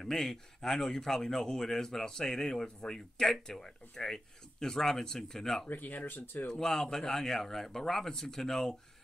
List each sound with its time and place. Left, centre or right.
0.0 s speech: centre
5.7 s speech: left
6.6 s speech: centre